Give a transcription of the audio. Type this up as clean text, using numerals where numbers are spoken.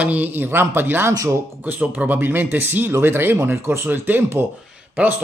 In rampa di lancio, questo probabilmente sì, lo vedremo nel corso del tempo, però sto